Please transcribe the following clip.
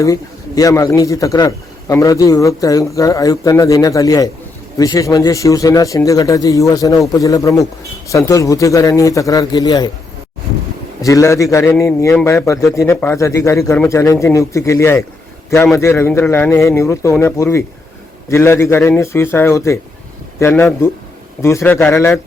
या मागणीची तक्रार अमरावती विभक्त आयुक्तांना देण्यात आली आहे. विशेष म्हणजे शिवसेना शिंदे गटाचे युवासेना उपजिल्हाप्रमुख संतोष भुतेकर यांनी ही तक्रार केली आहे. जिल्हाधिकाऱ्यांनी नियमबाह्य पद्धतीने पाच अधिकारी कर्मचाऱ्यांची नियुक्ती केली आहे. त्यामध्ये रवींद्र लहाने हे निवृत्त होण्यापूर्वी जिल्हाधिकाऱ्यांनी सुसहाय होते. त्यांना दुसऱ्या कार्यालयात.